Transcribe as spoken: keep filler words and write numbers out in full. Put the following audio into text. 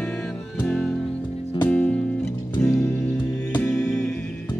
(no speech)